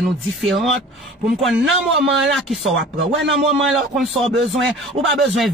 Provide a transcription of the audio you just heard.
Nou diferant pou m konn nan moman la kisa w ap pran. Wè nan moman la w konn sa w bezwen, ou pa bezwen.